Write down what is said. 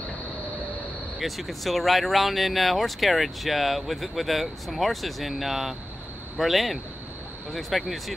I guess you can still ride around in a horse carriage with some horses in Berlin. Wasn't expecting to see